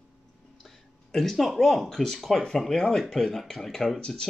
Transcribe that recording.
And he's not wrong, because quite frankly, I like playing that kind of character too.